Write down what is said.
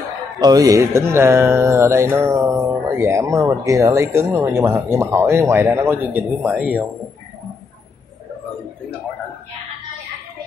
Ôi vậy tính ra ở đây nó giảm, bên kia nó lấy cứng luôn, nhưng mà hỏi ngoài ra nó có chương trình khuyến mãi gì không? Ừ, tí là hỏi thử.